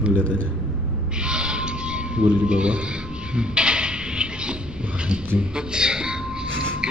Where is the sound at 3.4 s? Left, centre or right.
Right.